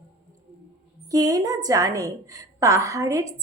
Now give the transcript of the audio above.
কে না জানে পাহাড়ের।